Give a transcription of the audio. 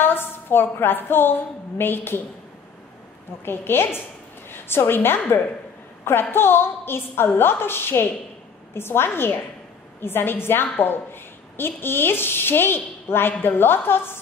For Krathong making. Okay, kids? So remember, Krathong is a lotus shape. This one here is an example. It is shaped like the lotus.